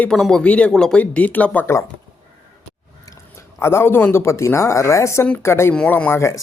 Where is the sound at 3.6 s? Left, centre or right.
Left.